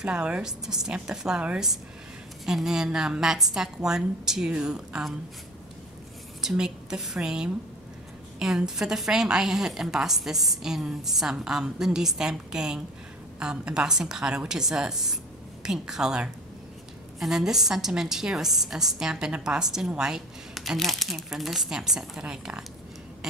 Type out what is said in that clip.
Flowers, to stamp the flowers, and then Mat Stack 1 to make the frame. And for the frame, I had embossed this in some Lindy's Stamp Gang embossing powder, which is a pink color. And then this sentiment here was a stamp in embossed in white, and that came from this stamp set that I got.